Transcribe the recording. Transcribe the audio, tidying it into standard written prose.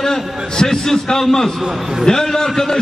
Sessiz kalmaz. Değerli arkadaşlar.